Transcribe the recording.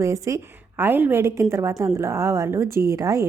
వేసి ఆయిల్ వేడెక్కిన తర్వాత అందులో ఆవాలు, జీరా,